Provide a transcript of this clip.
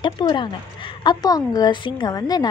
போகிறாங்க. அப்போ அங்கே சிங்கம் வந்து.